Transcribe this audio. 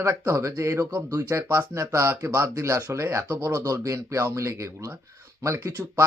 রাখতে হবে যে এরকম 2, 4, 5 নেতাকে বাদ দিলে আসলে এত বড় দল বিএনপি, আওয়ামী লীগ এগুলা মানে কিছু।